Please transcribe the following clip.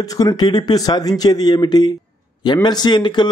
చేర్చుకుని టీడీపీ సాధించేది ఏమిటి? ఎమ్మెల్సీ ఎన్నికల్లో.